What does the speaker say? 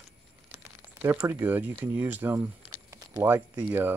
They're pretty good. You can use them like the